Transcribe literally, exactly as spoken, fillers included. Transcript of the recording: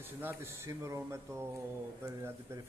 Συνάντηση σήμερα με το Αντιπεριφερειάρχη.